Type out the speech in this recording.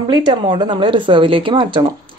Complete amount നമ്മൾ റിസർവിലേക്ക് മാറ്റണം.